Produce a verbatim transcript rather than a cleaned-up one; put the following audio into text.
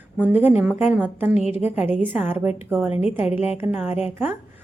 ముందుగా నిమ్మకాయలు మొత్తం నీట్గా కడిగేసి ఆరబెట్టుకోవాలండి. తడి లేకుండా ఆరాక.